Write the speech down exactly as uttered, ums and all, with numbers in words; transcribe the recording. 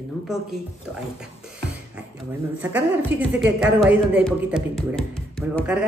Un poquito, ahí está. Ahí lo volvemos a cargar. Fíjense que cargo ahí donde hay poquita pintura. Vuelvo a cargar.